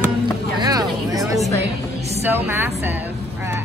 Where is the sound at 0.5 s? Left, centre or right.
Centre.